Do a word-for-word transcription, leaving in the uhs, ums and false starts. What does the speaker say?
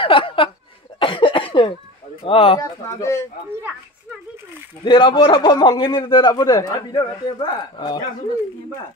Ah. De rabo rabo mangini de rabo de. Ah.